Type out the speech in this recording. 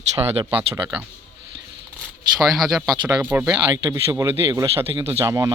6500 টাকা, 6500 টাকা পড়বে। আরেকটা বিষয় বলে দিই, এগুলোর সাথে কিন্তু জামা।